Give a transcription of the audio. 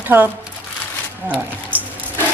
Thơm. Rồi.